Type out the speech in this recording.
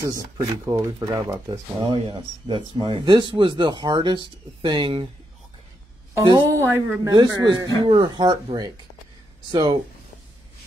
This is pretty cool. We forgot about this one. Oh, yes. That's my... This was the hardest thing. Oh, I remember. This was pure heartbreak. So...